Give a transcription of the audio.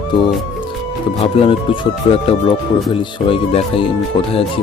তো ভাবলাম একটু ছোট্ট একটা ব্লগ করে ফেলি, সবাইকে দেখাই আমি কোথায় আছি।